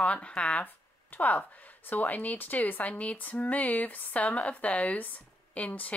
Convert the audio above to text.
Can't have 12. So what I need to do is I need to move some of those into